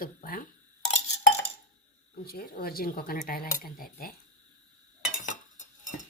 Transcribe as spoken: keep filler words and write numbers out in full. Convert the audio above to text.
ತುಪ್ಪ, ಒಂಚೂರು Virgin coconut oil ಹಾಕ್ಯಂತ ಇದ್ದೆ.